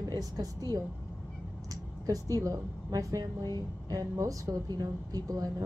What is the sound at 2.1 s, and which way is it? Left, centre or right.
A woman's voice, right.